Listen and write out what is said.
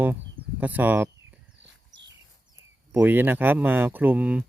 กระสอบ ปุ๋ยนะครับ มาคลุม